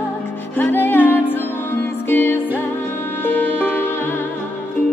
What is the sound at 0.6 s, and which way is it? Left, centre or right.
Music, left.